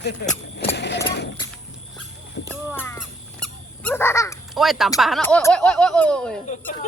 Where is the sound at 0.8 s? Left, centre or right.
Left.